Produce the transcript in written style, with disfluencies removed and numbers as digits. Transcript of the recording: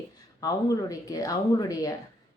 அவங்களுடைய.